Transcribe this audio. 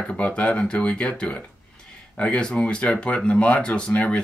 About that until we get to it. I guess when we start putting the modules and everything.